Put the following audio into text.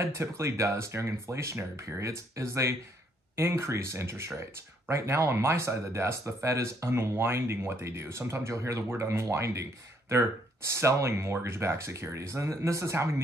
Fed typically does during inflationary periods is they increase interest rates. Right now on my side of the desk, the Fed is unwinding what they do. Sometimes you'll hear the word unwinding. They're selling mortgage-backed securities. And this is having